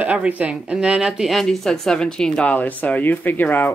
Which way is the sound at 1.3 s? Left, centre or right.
Centre.